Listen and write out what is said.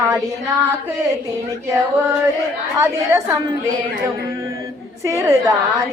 ஆடினாக்கு திணிக்க ஒரு அதிரசம் வேண்டும். சிறுதானிய.